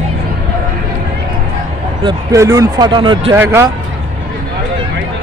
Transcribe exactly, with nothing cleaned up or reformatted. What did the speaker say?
Balloon ফাটানোর জায়গা।